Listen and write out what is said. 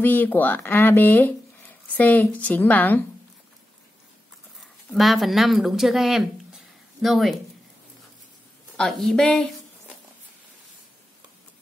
Vi của ABC chính bằng 3/5, đúng chưa các em? Rồi, ở ý B.